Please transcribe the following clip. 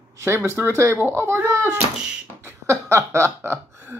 Sheamus through a table. Oh my gosh.